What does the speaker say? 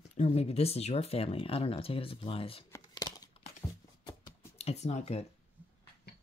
Or maybe this is your family. I don't know. Take it as it applies. It's not good.